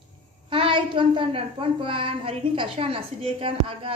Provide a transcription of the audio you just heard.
Hai tuan-tuan dan puan-puan, hari ini Kak Syah nak sediakan agar.